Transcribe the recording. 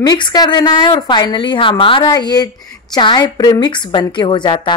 Mix कर देना है और फाइनली हमारा ये चाय प्रीमिक्स बनके हो जाता।